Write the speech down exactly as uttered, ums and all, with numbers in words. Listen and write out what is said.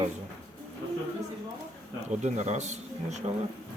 Один раз нажали.